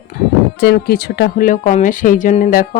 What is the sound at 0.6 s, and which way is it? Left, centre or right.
Speech, left.